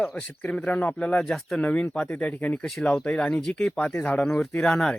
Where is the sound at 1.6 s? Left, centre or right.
Left.